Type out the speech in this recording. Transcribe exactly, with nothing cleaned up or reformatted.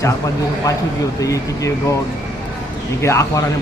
ચાર પાંચ દિવસ પાછી ગયો તો એ કે કે એ કે આંખવાળાને.